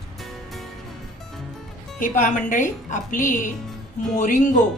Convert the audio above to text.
हे पहा मंडळी, आपली मोरिंगो.